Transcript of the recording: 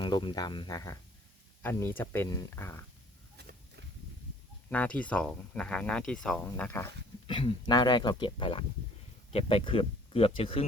รมดำนะคะ อันนี้จะเป็น หน้าที่สองนะคะหน้าที่สองนะคะ หน้าแรกเราเก็บไปละ เก็บไปเกือบจะครึ่ง